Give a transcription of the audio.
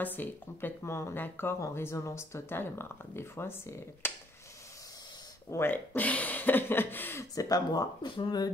C'est complètement en accord, en résonance totale. Bah, des fois, c'est... Ouais, c'est pas moi. On me